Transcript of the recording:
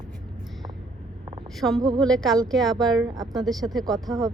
সম্ভব হলে কালকে আবার আপনাদের সাথে কথা হবে।